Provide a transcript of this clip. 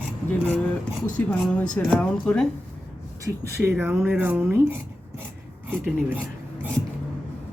যেভাবে কুচি ভাঙা হয়েছে রাউন্ড করে, ঠিক সেই রাউন্ডে রাউন্ডেই কেটে নেবেন।